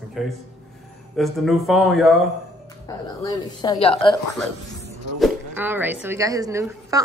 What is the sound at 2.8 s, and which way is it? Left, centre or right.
A woman's voice, centre.